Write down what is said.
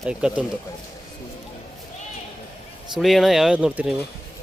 ಕತ್ತೊಂದು ಸುಳಿ ಅಣ್ಣ, ಯಾವ್ಯಾವ್ದು ನೋಡ್ತೀರಿ ನೀವು?